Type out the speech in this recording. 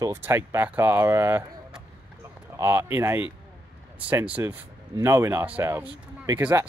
Sort of take back our innate sense of knowing ourselves, because